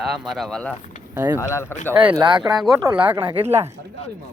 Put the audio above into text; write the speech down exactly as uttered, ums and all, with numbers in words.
હા મારા વાલા. એમ. હાલ હાલ હરગાવ. એ લાકડા ગોટો, લાકડા કેટલા? હરગાવીમાં.